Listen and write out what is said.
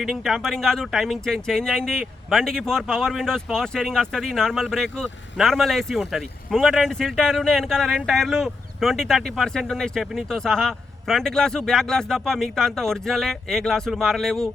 Reading tampering కాదు, timing change change అయింది. బండికి 4 power Windows, power steering వస్తుంది, normal break, normal AC ఉంటుంది. ముంగట రెండు సిల్ టైర్లు ఉన్నాయి, వెనకాల రెండు టైర్లు 20-30% ఉన్నాయి స్టెప్నీతో సహా. Front glass, back glass తప్ప మిగతా అంతా ఒరిజినలే, ఏ గ్లాసులు మారలేవు.